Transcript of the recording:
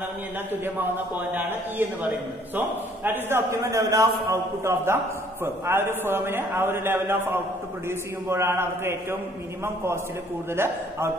എല്ലാം തുല്യമാവുന്ന പോയിന്റ് ആണ് ഇ എന്ന് പറയുന്നത്. So that is the optimal level of output of the firm. ആ ഒരു ഫേമിന് ആ ഒരു level of output produce ചെയ്യുമ്പോഴാണ് അവർക്ക് ഏറ്റവും മിനിമം കോസ്റ്റിൽ കൂടുതൽ.